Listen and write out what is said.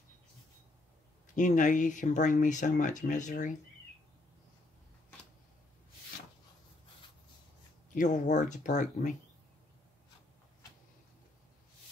You know you can bring me so much misery. Your words broke me.